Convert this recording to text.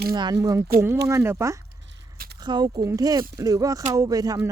งานเมืองกรุงว่างั้นเถอะปะ เข้ากรุงเทพฯ หรือว่าเข้าไปทำ